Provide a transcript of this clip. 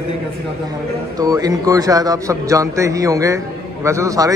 तो इनको शायद आप सब जानते ही होंगे, वैसे तो सारे।